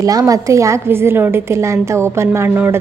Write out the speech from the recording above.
ಮತ್ತು ಯಾಕೆ ವಿಸಿಲ್ ಹೊಡಿತಿಲ್ಲ ಅಂತ ಓಪನ್ ಮಾಡಿ.